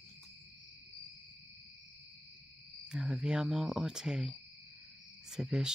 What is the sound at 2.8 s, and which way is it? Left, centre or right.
Speech, centre.